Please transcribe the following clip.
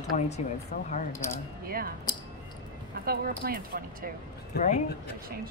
22. It's so hard to. Yeah. I thought we were playing 22. Right? I changed.